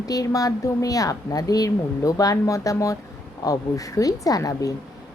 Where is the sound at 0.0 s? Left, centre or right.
Left.